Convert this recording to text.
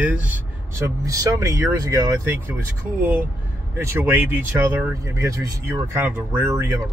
So many years ago, I think it was cool that you waved each other, because you were kind of the rarity on the